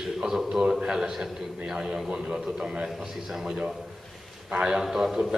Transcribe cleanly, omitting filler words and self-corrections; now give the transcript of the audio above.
Azoktól elleshettünk néhány olyan gondolatot, amely azt hiszem, hogy a pályán tartott.